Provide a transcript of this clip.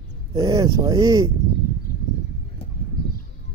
Eso, ahí.